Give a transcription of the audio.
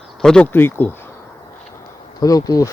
더덕도 있고, 더덕도.